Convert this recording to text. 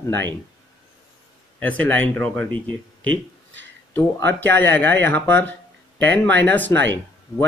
9, ऐसे line draw कर दीजिए, ठीक। तो अब क्या आ जाएगा यहाँ पर 10 माइनस 9,